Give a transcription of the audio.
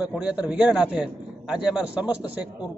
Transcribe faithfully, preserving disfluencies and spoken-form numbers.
કોડિયાતર વગેરેના હાથે આજે અમારા સમસ્ત શેખપુર.